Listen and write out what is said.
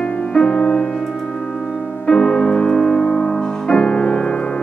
(no speech)